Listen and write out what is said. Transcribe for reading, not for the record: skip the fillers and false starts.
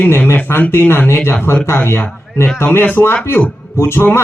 ને મેં શાંતિના નેજા ફરકાવ્યા ને તમે શું આપ્યું પૂછો માં.